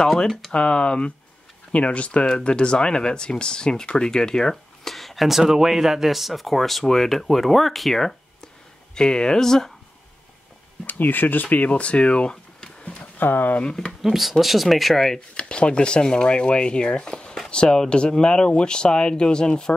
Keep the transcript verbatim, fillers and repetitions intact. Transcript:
Solid. Um, you know, just the, the design of it seems, seems pretty good here. And so the way that this, of course, would, would work here is you should just be able to, um, oops, let's just make sure I plug this in the right way here. So does it matter which side goes in first?